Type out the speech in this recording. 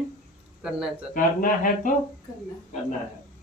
करना है सर। करना है तो करना है।